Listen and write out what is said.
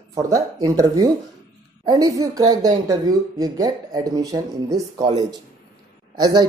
for the interview. And if you crack the interview, you get admission in this college. As I